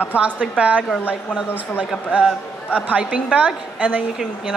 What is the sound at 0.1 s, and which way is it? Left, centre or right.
A woman's voice, centre.